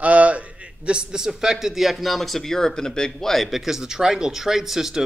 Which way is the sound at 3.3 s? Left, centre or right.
Centre.